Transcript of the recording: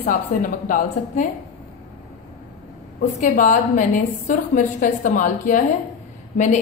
हिसाब से नमक डाल सकते हैं। उसके बाद मैंने सुर्ख मिर्च का इस्तेमाल किया है। मैंने